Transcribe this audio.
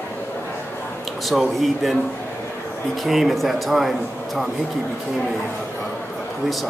So he then became, at that time, Tom Hickey became a police